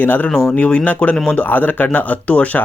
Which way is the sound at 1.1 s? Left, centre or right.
Centre.